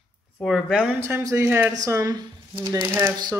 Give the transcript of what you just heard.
For Valentine's, they had some. They have some.